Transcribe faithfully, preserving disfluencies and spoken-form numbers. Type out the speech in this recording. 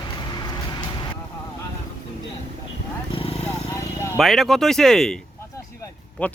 ভাই, এটা কত হইছে?